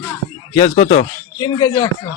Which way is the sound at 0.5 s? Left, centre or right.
Left.